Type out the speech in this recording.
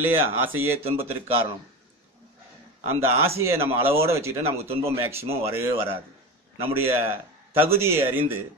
இல்லையா, ஆசையே துன்பத்திற்கு காரணம். அந்த ஆசையை நம்ம அளவோடு வச்சுக்கிட்டா நமக்கு துன்பம் மேக்சிமம் வரவே வராது. நம்முடைய தகுதியை அறிந்து.